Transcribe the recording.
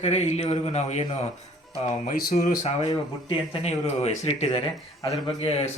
ಇಲ್ಲಿವರೆಗೂ ನಾವು ಏನು ಮೈಸೂರು ಸಾವಯವ ಬುಟ್ಟಿ ಅಂತಲೇ ಇವರು ಹೆಸರಿಟ್ಟಿದ್ದಾರೆ. ಅದ್ರ ಬಗ್ಗೆ.